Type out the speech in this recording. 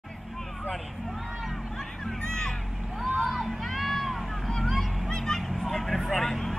Keep it in front of you. Keep it in front of you.